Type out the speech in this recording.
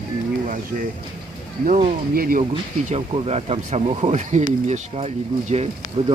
Miła, że no mieli ogródki działkowe, a tam samochody i mieszkali ludzie. Bo